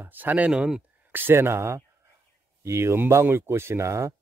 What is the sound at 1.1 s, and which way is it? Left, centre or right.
Speech, right.